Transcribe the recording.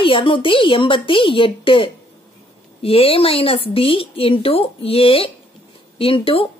288. A minus B into A into.